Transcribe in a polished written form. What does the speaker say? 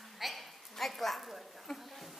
Eccola.